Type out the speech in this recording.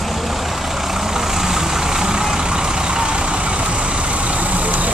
(no speech)